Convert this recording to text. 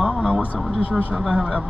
I don't know what's up with this restaurant. I have an apple.